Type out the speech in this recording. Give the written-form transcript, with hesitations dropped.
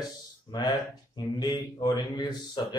Math, Hindi और English subject.